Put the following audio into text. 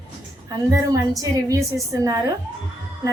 అందరూ మంచి రివ్యూస్ ఇస్తున్నారు.